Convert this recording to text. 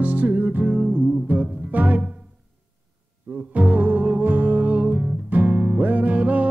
To do but fight the whole world when it all.